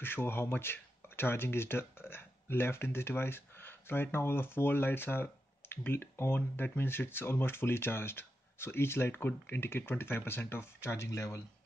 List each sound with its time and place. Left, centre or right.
0.0 s speech: left